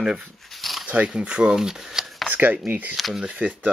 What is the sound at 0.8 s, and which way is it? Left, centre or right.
Speech, right.